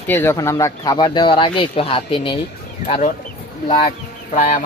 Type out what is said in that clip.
যখন আমরা খাবার দেওয়ার আগে একটু হাতে নেই, কারণ ব্ল্যাক প্রায়।